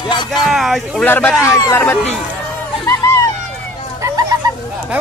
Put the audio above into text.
Ya guys, ular batik, ular batik.